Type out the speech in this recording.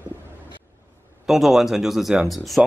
动作完成就是这样子，双。